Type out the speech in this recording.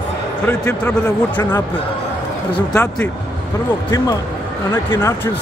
Prvi tim treba da vuče napred. Rezultati prvog tima na neki način.